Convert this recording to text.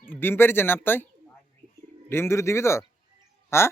ডিম পেরেছে ন্যাপতাই? ডিম দুটো দিবি তো? হ্যাঁ।